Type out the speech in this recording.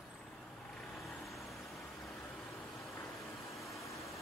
(no speech)